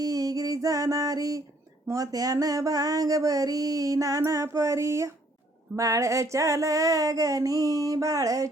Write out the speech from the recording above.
गिरिजा नारी, मोत्यान भांग भरी नाना परी. बाळच्या लगनी बाळ.